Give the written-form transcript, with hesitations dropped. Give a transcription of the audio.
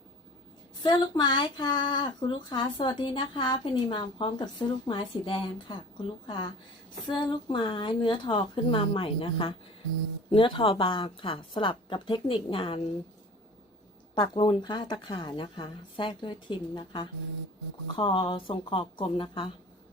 เสื้อลูกไม้ค่ะ คุณลูกค้าสวัสดีนะคะเพนีมาพร้อมกับเสื้อลูกไม้สีแดงค่ะ คุณลูกค้า เสื้อลูกไม้เนื้อทอขึ้นมาใหม่นะคะ เนื้อทอบางค่ะ สลับกับเทคนิคงาน ปักลนผ้าตะข่ายนะคะ แทรกด้วยทิมนะคะ คอทรงคอกลมนะคะ